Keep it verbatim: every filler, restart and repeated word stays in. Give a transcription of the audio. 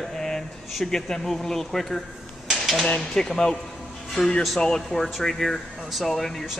And should get them moving a little quicker, and then kick them out through your solid ports right here on the solid end of your